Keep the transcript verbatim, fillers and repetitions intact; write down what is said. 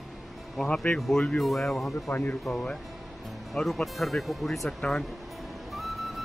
वहाँ पे एक होल भी हुआ है, वहाँ पे पानी रुका हुआ है। और वो पत्थर देखो, पूरी चट्टान।